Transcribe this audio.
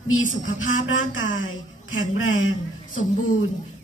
มีสุขภาพร่างกาย แข็งแรง สมบูรณ์